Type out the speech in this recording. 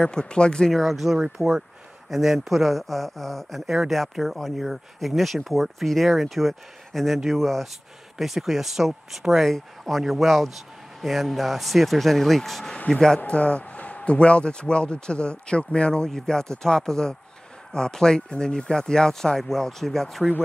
Put plugs in your auxiliary port, and then put an AirAdaptor on your ignition port, feed air into it, and then do basically a soap spray on your welds and see if there's any leaks. You've got the weld that's welded to the choke mantle, you've got the top of the plate, and then you've got the outside weld. So you've got three